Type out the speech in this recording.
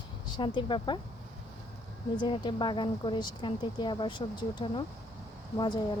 শান্তির ব্যাপার, নিজের হাতে বাগান করে সেখান থেকে আবার সবজি উঠানো মজাই।